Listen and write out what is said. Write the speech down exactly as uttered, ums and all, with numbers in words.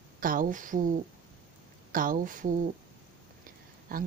Kaufu, kaufu.